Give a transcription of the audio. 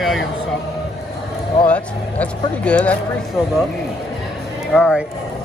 Oh, that's pretty good. That's pretty filled up. All right.